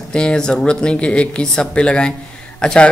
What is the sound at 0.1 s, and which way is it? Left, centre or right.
Speech, centre.